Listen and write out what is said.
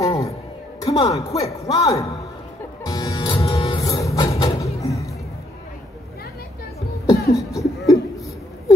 Come on, quick, run!